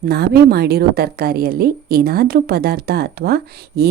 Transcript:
ನಾವೇ ಮಾಡಿರೋ ತರಕಾರಿಯಲ್ಲಿ ಏನಾದರೂ ಪದಾರ್ಥ ಅಥವಾ.